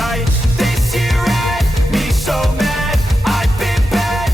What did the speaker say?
This year had me so mad. I've been bad.